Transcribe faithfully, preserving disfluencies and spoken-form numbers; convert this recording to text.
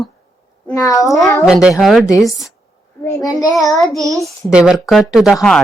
Now, When they heard this, when they heard this, they were cut to the heart.